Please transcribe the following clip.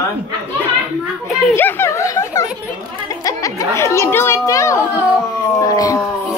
You do it too.